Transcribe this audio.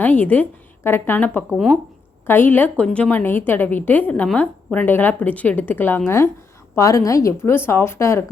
இது கரெக்டான பக்குவம். கையில் கொஞ்சமாக நெய் தடவிட்டு நம்ம உருண்டைகளாக பிடிச்சி எடுத்துக்கலாங்க. பாருங்கள் எவ்வளோ சாஃப்டாக இருக்குது.